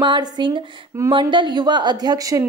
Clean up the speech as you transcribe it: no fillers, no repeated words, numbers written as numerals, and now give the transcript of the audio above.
कुमार सिंह, मंडल युवा अध्यक्ष।